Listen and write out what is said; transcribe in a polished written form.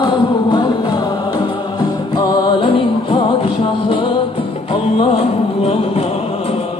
Alemin padişahı Allahu Allah.